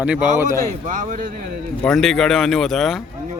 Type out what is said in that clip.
అని బాగోదా? బండి గడ అన్నీ పోతా?